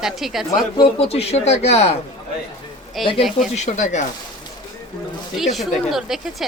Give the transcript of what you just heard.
ঠিক আছে। মাত্র 2500 টাকা। দেখেন 2500 টাকা। কি সুন্দর দেখেছেন।